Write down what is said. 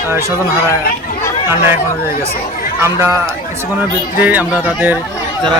স্বজন হারা কান্না এখনো রয়ে গেছে। আমরা কিছুক্ষণের ভিতরে আমরা তাদের যারা